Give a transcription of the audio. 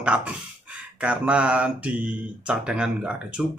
Lengkap karena di cadangan nggak ada.